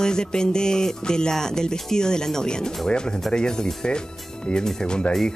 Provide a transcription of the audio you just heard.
Depende del vestido de la novia, ¿no? Le voy a presentar, ella es Lisette, ella es mi segunda hija.